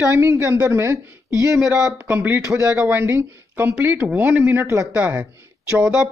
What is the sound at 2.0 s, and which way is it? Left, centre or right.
Speech, centre.